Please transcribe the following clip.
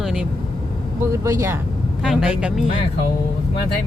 อนี่ บ่อึดบ่อยากทางใดก็มี มาเขามาไทย